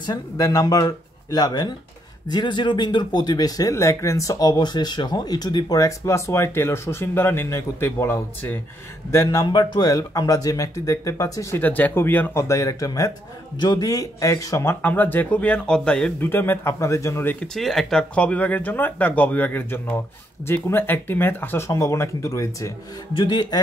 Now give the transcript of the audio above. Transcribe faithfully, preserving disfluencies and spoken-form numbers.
Then number eleven, zero zero বিন্দুর প্রতিবেশে Lagrange অবশেষ সহ e to the power x plus y Taylor সসীম দ্বারা নির্ণয় করতে বলা হচ্ছে। দেন নাম্বার টুয়েলভ, আমরা যে ম্যাথটি দেখতে পাচ্ছি সেটা জ্যাকোবিয়ান অধ্যায়ের একটা ম্যাথ। যদি এক সমান, আমরা জ্যাকোবিয়ান অধ্যায়ের দুইটা ম্যাথ আপনাদের জন্য রেখেছি, একটা খ বিভাগের জন্য, একটা গ বিভাগের জন্য। যে কোনো একটি ম্যাথ আসার সম্ভাবনা কিন্তু রয়েছে। যদি।